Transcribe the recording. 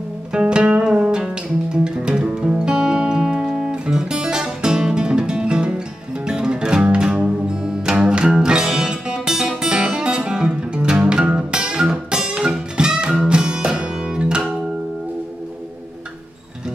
(no speech)